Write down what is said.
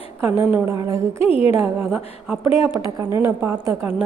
கண்ணனோட அழகுக்கு ஈடாகாதான். அப்படியாப்பட்ட கண்ணனை பார்த்த.